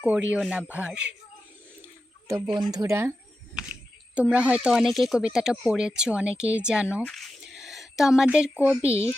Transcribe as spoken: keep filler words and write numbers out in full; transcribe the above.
করিও না ভার। তো বন্ধুরা, তোমরা হয়তো অনেকেই কবিতাটা পড়েছো, অনেকেই জানো। তো আমাদের কবি।